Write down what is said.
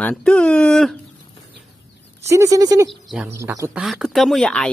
Mantul. Sini, sini, sini. Jangan takut-takut kamu ya.